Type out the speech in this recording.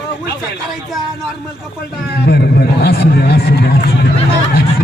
करायचा normal couple. बरं बरं, असू दे, असू दे, असू दे, असू.